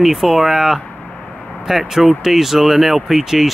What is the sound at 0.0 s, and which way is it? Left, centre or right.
Speech, centre.